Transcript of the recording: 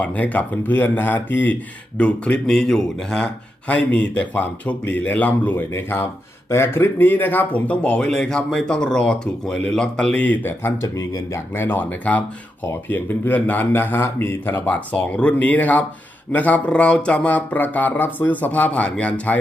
ให้กับเพื่อนๆนะฮะที่ดูคลิปนี้อยู่นะฮะให้มีแต่ความโชคดีและร่ำรวยนะครับ แต่คลิปนี้นะครับผมต้องบอกไว้เลยครับ ไม่ต้องรอถูกหวยหรือลอตเตอรี่ แต่ท่านจะมีเงินอย่างแน่นอนนะครับ ขอเพียงเพื่อนๆนั้นนะฮะมีธนบัตร 2 รุ่นนี้นะครับ เราจะมาประกาศรับซื้อสภาพผ่านงานใช้